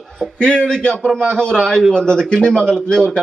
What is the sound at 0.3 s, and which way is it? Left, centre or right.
A man's voice, left.